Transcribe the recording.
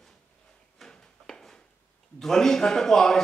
ધ્વનિ ઘટકો આવે.